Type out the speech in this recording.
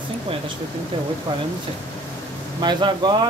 50, acho que foi 38, 40, não sei. Mas agora.